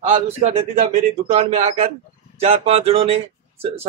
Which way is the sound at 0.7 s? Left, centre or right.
Right.